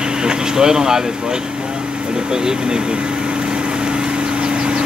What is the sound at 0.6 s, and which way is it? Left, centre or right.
Speech, centre.